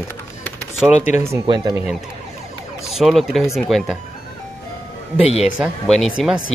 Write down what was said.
Solo tiros de 50, mi gente. Solo tiros de 50. Belleza, buenísima.